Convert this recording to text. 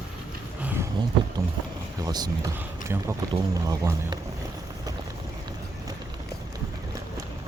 원폭동 앞에 왔습니다. 귀한파크 돔이라고 하네요.